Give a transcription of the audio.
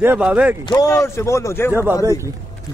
जय बाबे की। जोर से बोलो जय बाबे की।